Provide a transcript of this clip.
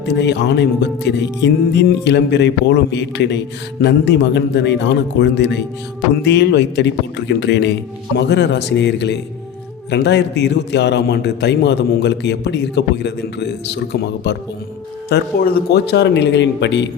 ஆனை முகத்தினை இந்தின் இளம்பிறை போலும் ஏற்றினை நந்தி மகந்தனை நாண கொழுந்தினை புந்தியில் வைத்தடி போற்றுகின்றேனே. மகர ராசி நேயர்களே, 2026ஆம் ஆண்டு தை மாதம் உங்களுக்கு எப்படி இருக்கப் போகிறது என்று சுருக்கமாக பார்ப்போம். தற்பொழுது கோச்சார நிலைகளின்படி